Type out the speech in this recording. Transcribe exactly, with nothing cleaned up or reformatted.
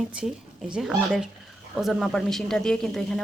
নিচ্ছি। এই যে আমাদের ওজন মাপার মেশিনটা দিয়ে কিন্তু এখানে।